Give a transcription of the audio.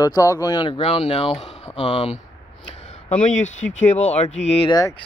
So it's all going underground now. I'm gonna use cheap cable RG8X.